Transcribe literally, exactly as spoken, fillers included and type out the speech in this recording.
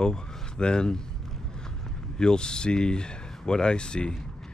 Then you'll see what I see.